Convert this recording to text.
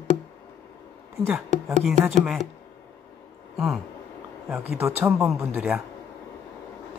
탱자, 여기 인사 좀 해. 응, 여기도 처음 본 분들이야.